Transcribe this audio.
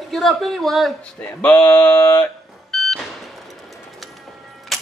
Get up anyway. Stand by.